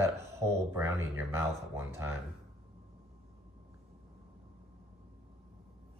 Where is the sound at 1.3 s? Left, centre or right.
Centre.